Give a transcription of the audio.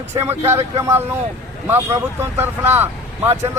సంక్షేమ కార్యక్రమాలను మా ప్రభుత్వం తరఫున మా చంద్ర.